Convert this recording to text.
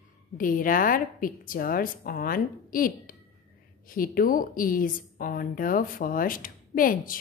There are pictures on it. Hitu is on the first bench.